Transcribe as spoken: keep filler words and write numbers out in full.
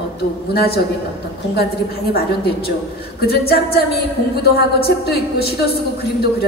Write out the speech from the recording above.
또 문화적인 어떤 공간들이 많이 마련됐죠. 그들은 짬짬이 공부도 하고 책도 읽고 시도 쓰고 그림도 그렸.